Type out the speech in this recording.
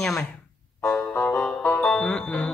Anh em này.